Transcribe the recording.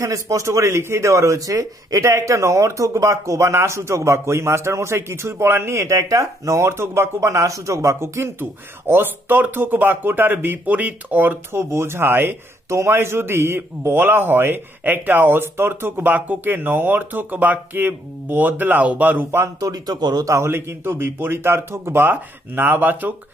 এখানে স্পষ্ট করে লিখেই দেওয়া রয়েছে, এটা একটা নঞর্থক বাক্য বা না সূচক বাক্য। এই মাস্টারমশাই কিছুই পড়াননি, এটা একটা নঞর্থক বাক্য বা না সূচক বাক্য। কিন্তু অস্তর্থক বাক্যটার বিপরীত অর্থ বোঝায়। তোমায় যদি বলা হয় একটা অস্তর্থক বাক্যকে নঞর্থক বাক্যে বদলাও বা রূপান্তরিত করো, তাহলে কিন্তু বিপরীতার্থক বা নাবাচক।